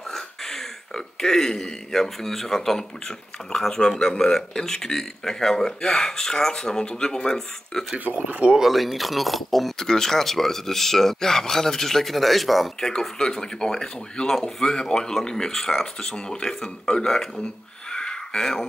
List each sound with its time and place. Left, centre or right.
0.1 s speech: centre
8.3 s speech: right
8.5 s speech: centre
13.2 s speech: centre
17.9 s a sound: centre